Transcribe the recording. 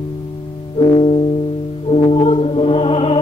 (no speech)